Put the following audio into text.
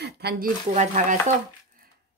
단지 입구가 작아서.